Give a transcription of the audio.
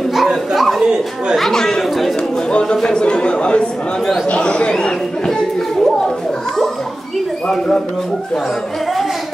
Wapi wapi.